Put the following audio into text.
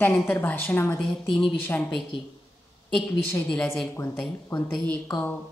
त्यानंतर भाषणामध्ये ह्या तिन्ही विषयांपैकी एक विषय दिला जाईल, कोणताही एक.